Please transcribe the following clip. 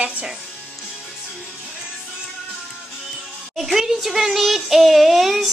Better. The ingredients you're going to need is